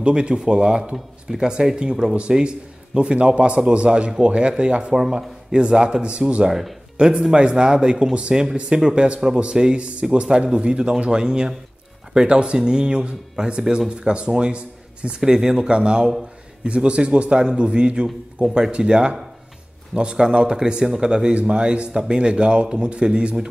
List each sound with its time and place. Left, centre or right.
0.0 s speech: right